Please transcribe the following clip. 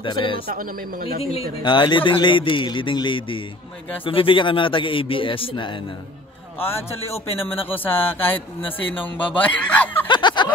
Gusto ng mga tao na may mga love interest. Ah, leading lady, leading lady. Oh my gosh. Kung bibigyan kami mga taga-ABS na ano. Oh, actually, open naman ako sa kahit na sinong babae.